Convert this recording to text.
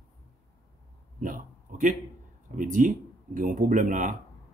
Non, ok? Sa vle di, gen yon pwoblèm la.